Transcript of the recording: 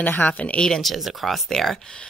1.5 and 8 inches across there.